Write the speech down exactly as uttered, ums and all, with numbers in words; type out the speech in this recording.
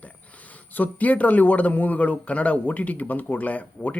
So ಥಿಯೇಟ್ರಲ್ಲಿ ಓಡದ ಮೂವಿಗಳು Kannada O T ಟಿಗೆ ಬಂದ ಕೂಡಲೇ ಓ ಟಿ.